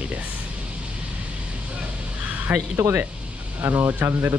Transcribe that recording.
です。はい、ということで、チャンネル